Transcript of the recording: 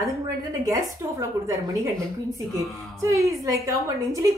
அதுக்கு முன்னாடி தான் கேஸ் ஸ்டோவ்லாம் கொடுத்தாரு மணிகண்டன் குயின்சிக்கு. So is like ஆமா, நெஞ்சிலே.